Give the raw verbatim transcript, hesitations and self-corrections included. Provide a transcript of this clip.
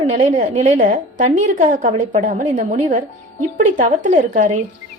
நிலையில நிலையில தண்ணீருக்காக கவலைப்படாமல் இந்த முனிவர் இப்படி தவத்துல இருக்காரே.